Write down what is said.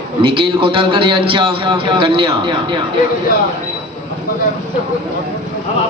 निखिल कोठारकर यांच्या कन्या.